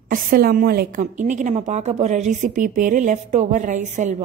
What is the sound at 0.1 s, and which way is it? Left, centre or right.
A woman's voice, right.